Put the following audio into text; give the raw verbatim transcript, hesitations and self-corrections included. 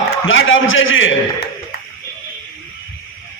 गाठ आमच्याशी आहे.